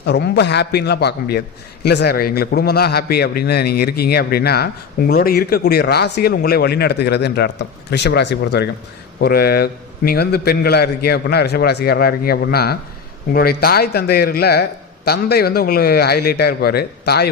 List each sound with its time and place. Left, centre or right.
0.0 s a man's voice: left